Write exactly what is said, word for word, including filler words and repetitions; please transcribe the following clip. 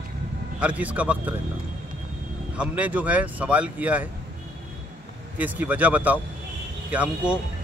हर चीज़ का वक्त रहता। हमने जो है सवाल किया है कि इसकी वजह बताओ कि हमको।